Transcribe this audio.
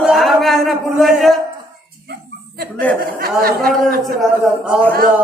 పుల్లు అంటే.